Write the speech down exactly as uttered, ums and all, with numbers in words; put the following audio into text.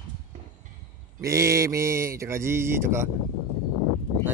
ミーミーとかジージーとか。